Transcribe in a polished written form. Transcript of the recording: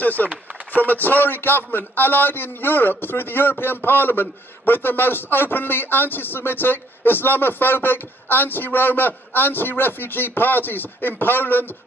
From a Tory government allied in Europe through the European Parliament with the most openly anti-Semitic, Islamophobic, anti-Roma, anti-refugee parties in Poland,